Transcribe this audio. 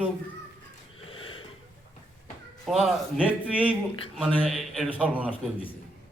নেত্রী মানে এটা সর্বনাশ করে দিছে।